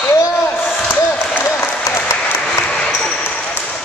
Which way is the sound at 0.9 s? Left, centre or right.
Left.